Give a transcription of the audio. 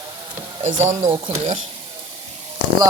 Ezan da okunuyor. Allah.